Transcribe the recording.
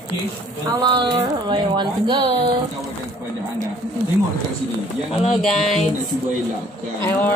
Hello, where you want to go? Tawarkan kepada anda. Tengok dekat sini. Yang Hello, guys. Nak cuba elakkan. I